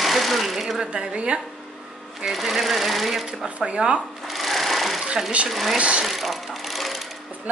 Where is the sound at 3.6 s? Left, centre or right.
Right.